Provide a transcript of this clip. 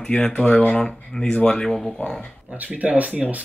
To je ono neizvodljivo bukvalno. Znači mi trebamo da snimamo.